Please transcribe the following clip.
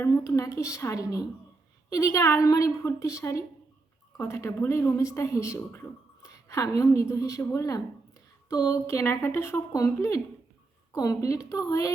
মতো নাকি শাড়ি নেই, এদিকে আলমারি ভর্তি শাড়ি। কথাটা বলেই রমেশদা হেসে উঠল। আমিও মৃদু হেসে বললাম, তো কেনাকাটা সব কমপ্লিট? কমপ্লিট তো হয়ে।